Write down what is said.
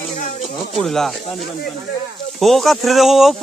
ପଡ଼ିଲା। ହୋ, କାଥିରେ ହୋ।